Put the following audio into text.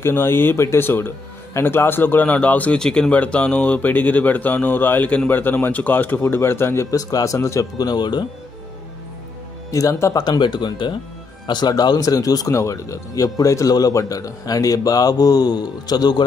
అవి పెట్టేసేవాడు. అండ్ క్లాస్లో కూడా నా డాగ్స్కి చికెన్ పెడతాను, పెడిగిరి పెడతాను, రాయల్ కెన్ పెడతాను, మంచి కాస్ట్ ఫుడ్ పెడతాను అని చెప్పేసి క్లాస్ అంతా చెప్పుకునేవాడు. ఇదంతా పక్కన పెట్టుకుంటే అసలు ఆ డాగ్ని సరిగ్గా చూసుకునేవాడు కాదు ఎప్పుడైతే లవ్లో పడ్డాడు. అండ్ ఈ బాబు చదువు కూడా.